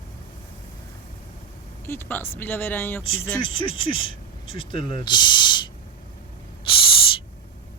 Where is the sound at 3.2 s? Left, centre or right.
Left.